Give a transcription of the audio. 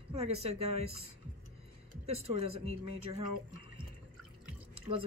Like I said, guys, this toy doesn't need major help.